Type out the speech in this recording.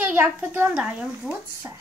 Jak wyglądają w WC.